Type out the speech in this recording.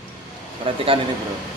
Perhatikan ini bro.